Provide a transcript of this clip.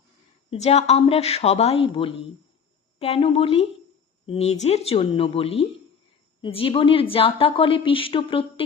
যা আমরা সবাই বলি। কেন বলি? নিজের জন্য বলি। জীবনের জাঁতাকলে পিষ্ট প্রত্যেক।